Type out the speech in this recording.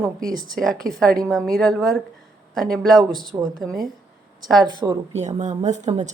Piece છે. આખી સાડીમાં mirror work અને બ્લાઉઝ જુઓ તમે, 400 રૂપિયામાં મસ્ત મજા.